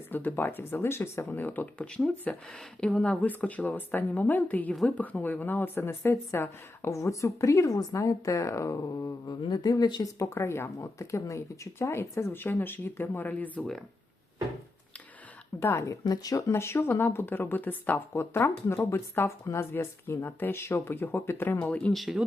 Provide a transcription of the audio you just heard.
До дебатів залишився, вони от-от почнуться, і вона вискочила в останній момент, її випихнули, і вона оце несеться в оцю прірву, знаєте, не дивлячись по краям. От таке в неї відчуття, і це, звичайно ж, її деморалізує. Далі, на що вона буде робити ставку? От Трамп робить ставку на зв'язки, на те, щоб його підтримали інші люди.